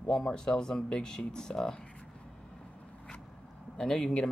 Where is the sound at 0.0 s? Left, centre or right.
Centre.